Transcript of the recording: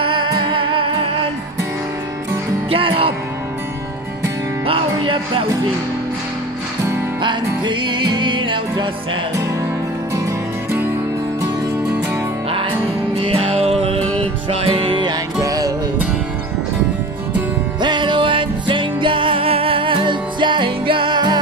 Get up, oh you bowsy, and clean out yourself. And the old triangle, it went jingle, jangle.